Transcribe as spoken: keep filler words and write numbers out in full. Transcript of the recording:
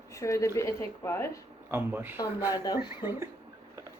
Şöyle bir etek var. Ambar. Ambardan bu.